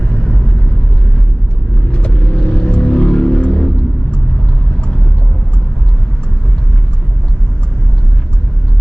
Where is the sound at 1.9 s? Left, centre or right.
Left.